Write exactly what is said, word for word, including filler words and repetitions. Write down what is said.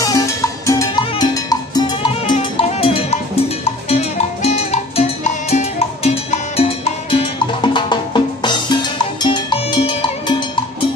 (no speech)